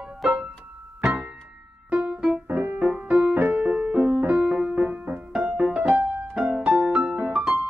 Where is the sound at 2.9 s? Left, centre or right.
Centre.